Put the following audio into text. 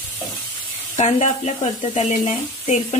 कांदा आपला परतत आलेला आहे, तेल पण.